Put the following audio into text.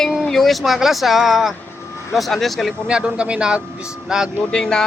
US mga kalas, sa Los Angeles, California. Doon kami nag-loading.